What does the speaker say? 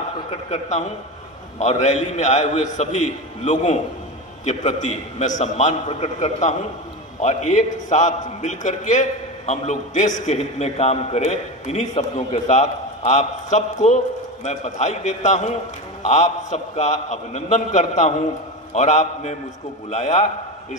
प्रकट करता हूं और रैली में आए हुए सभी लोगों के प्रति मैं सम्मान प्रकट करता हूं और एक साथ मिलकर के हम लोग देश के हित में काम करें। इन्हीं शब्दों के साथ आप सबको मैं बधाई देता हूं, आप सबका अभिनंदन करता हूं और आपने मुझको बुलाया।